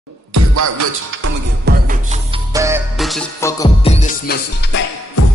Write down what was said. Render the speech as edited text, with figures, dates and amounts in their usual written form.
Get right with you, I'ma get right with you. Bad bitches, fuck up, then dismiss 'em.